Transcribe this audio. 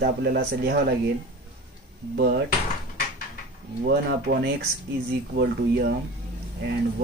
आपल्याला असं लिहावं लागेल, but 1 upon x is equal to m and.